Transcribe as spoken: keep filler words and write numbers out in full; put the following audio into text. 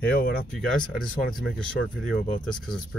Hey, what up, you guys? I just wanted to make a short video about this because it's pretty